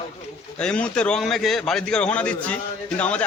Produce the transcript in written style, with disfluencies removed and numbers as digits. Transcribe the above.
এই মুহূর্তে রং মেখে বাড়ির দিকে রওনা দিচ্ছি, কিন্তু আমাদের।